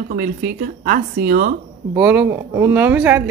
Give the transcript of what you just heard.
Como ele fica? Assim, ó. Bolo, o nome já